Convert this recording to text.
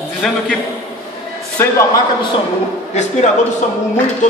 Dizendo que sendo a maca do SAMU, respirador do SAMU, monitor